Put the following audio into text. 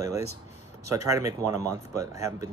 So I try to make one a month, but I haven't been